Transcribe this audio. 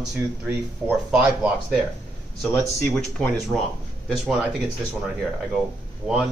2, 3, 4, 5 blocks there. So let's see which point is wrong. This one, I think it's this one right here. I go 1,